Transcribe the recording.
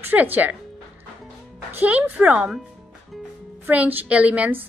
Literature came from French elements.